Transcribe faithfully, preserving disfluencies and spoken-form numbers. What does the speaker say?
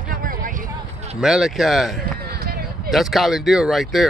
Malachi. That's Colin Deal right there.